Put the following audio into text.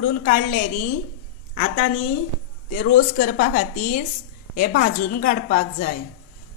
काडले न्ही, आतां न्ही ते रोस करपा खातीर हे भाजून काडपाक जाय.